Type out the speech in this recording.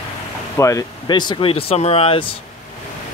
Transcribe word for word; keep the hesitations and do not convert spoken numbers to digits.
But basically, to summarize,